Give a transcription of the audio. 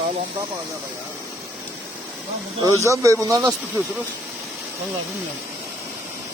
Özlem Bey, bunları nasıl tutuyorsunuz? Vallahi bilmiyorum.